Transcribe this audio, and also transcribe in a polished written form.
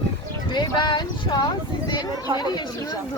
Ve ben şu an sizin ileri yaşınız.